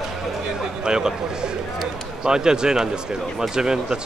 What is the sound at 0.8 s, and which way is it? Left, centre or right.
A man's voice, centre.